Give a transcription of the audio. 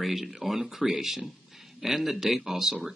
On creation, and the date also.